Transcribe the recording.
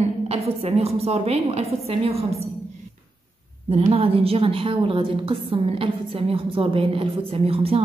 1945 و 1950. من هنا غادي نجي غنحاول غادي نقسم من 1945 ل 1950.